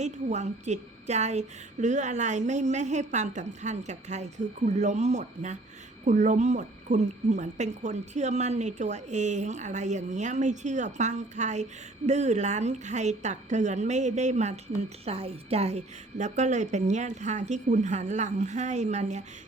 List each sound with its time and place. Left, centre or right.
0.0 s speech: right